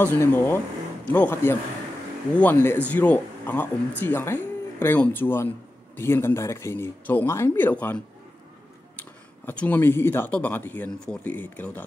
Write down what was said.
Emaw maw khatiang 1 leh 0 anga awm chi ang reng reng awm chuan tihian kan direct thei ni chaw ngai mi loh khan a chunga mi hi i dah tawp anga tihian 48 ka lo dah.